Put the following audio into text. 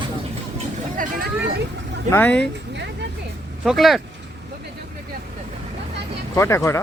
નહીં, ચોકલેટ ખોટે ખોટા.